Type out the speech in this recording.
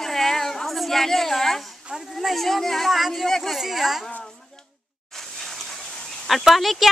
है, खुशहाली है। और पहले क्या?